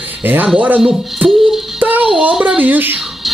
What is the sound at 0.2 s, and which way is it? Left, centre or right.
Speech, right.